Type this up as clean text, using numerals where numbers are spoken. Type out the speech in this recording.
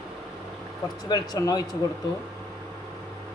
കുറച്ച് വെളിച്ചെണ്ണ ഒഴിച്ച് കൊടുത്തു.